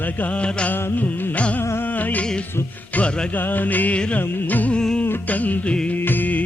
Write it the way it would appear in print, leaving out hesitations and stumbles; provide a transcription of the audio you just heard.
త్వరగా రానున్నా యేసు, త్వరగానే రమ్ము తండ్రి.